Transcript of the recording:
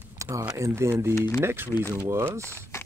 And then the next reason was